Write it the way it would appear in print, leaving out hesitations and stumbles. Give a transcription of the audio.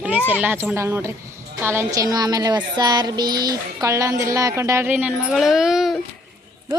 Police ಎಲ್ಲ ಹಚ್ಕೊಂಡಾಳ ನೋಡ್ರಿ. Colon chain, ಆಮೇಲೆ ಹೊಸ ಅರ್ಬಿ, ಕೊಳ್ಳಂದೆಲ್ಲ ಹಾಕೊಂಡಾಳ್ರಿ ನನ್ನ ಮಗಳು.